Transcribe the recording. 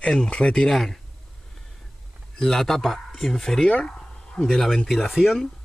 En retirar la tapa inferior de la ventilación.